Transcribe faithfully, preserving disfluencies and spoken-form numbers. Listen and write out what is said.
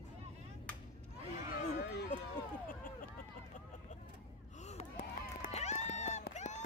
There you go. There you go.